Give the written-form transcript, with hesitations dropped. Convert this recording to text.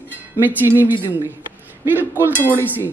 मैं चीनी भी दूंगी, बिल्कुल थोड़ी सी।